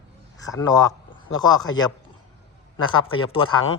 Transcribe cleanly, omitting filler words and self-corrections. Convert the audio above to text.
ขันออกแล้วก็ขยับ นะครับ ขยับตัวถัง